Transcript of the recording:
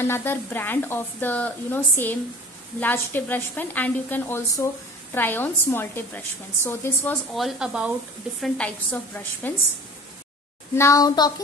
Another brand of the same large tip brush pen, and you can also try on small tip brush pens. So this was all about different types of brush pens. Now talking